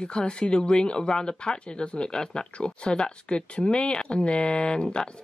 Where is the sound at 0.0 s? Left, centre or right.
Left.